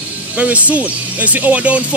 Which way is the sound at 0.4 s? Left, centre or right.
Right.